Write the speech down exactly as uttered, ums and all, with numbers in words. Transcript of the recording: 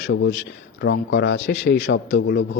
সবুজ রং করা আছে সেই শব্দগুলো।